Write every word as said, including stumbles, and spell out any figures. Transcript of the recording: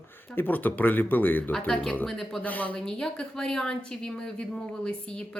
І просто приліпили її до тої А так як назви. ми не подавали ніяких варіантів і ми відмовились її.